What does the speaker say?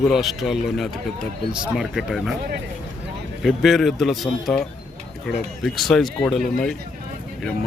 రాష్ట్రాల్లోనే అతిపెద్ద bulls market అయిన పెబ్బేరు ఎద్దుల సంత. ఇక్కడ బిగ్ సైజ్ కోడలు ఉన్నాయి. ఇక్కడ.